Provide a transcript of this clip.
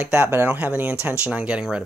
Like that, but I don't have any intention on getting rid of